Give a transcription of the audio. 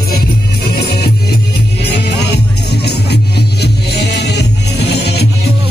(no speech)